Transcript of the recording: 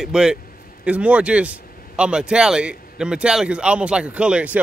But it's more just a metallic. The metallic is almost like a color itself.